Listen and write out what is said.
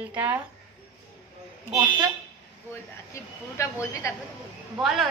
এটা বলো, কি পুরোটা বলবি তারপর বলো।